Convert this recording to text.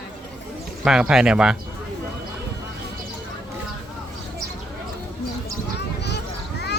มากับไผเนี่ยวะ